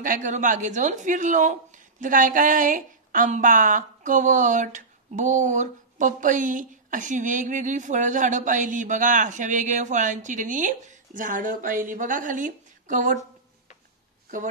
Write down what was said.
काय करू? बागेत जाऊन फिरलो. तिथे काय काय आहे? आंबा, कवठ, बोर, पपई अशी वेगवेगळी फळं झाडं पाहिली. बघा, अशा वेगवेगळ्या फळांची त्यांनी झाडं पाहिली. बघा खाली कवट. कवट.